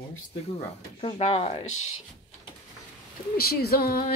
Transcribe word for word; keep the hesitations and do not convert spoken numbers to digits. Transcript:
Where's the garage? Garage. Put my shoes on.